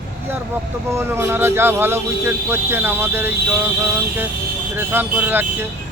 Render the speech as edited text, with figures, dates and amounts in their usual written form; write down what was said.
কি আর বক্তব্য বলবো, ওনারা যা ভালো বুঝছেন করছেন, আমাদের এই জনসাধারণকে পরেশান করে রাখছে।